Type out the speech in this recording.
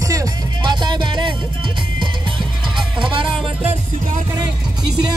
माताएं बहनें हमारा आमंत्रण स्वीकार करें, इसलिए।